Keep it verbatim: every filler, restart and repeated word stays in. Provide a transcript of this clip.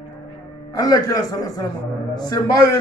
Ala kira sallallahu alaihi wasallam senba ye.